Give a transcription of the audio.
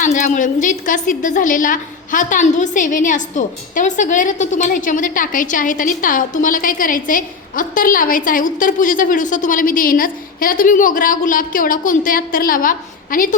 तांदळामुळे म्हणजे इतका सिद्ध झालेला हा तांदूळ सेवेने असतो. त्यामुळे सगळे रत्न तुम्हाला ह्याच्यामध्ये टाकायचे आहेत आणि तुम्हाला काय करायचं आहे, अत्तर लावायचं आहे. उत्तर पूजेचा व्हिडिओ तुम्हाला मी देईनच. ह्याला तुम्ही मोगरा, गुलाब, केवडा कोणताही अत्तर लावा आणि.